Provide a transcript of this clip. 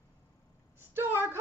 Star